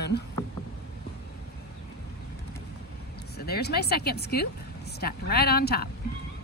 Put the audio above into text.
So there's my second scoop, stacked right on top.